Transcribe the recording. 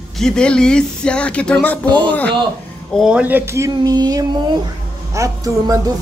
Que delícia, que turma boa. Olha que mimo. A turma do